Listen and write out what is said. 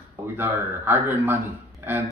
with our hard-earned money. And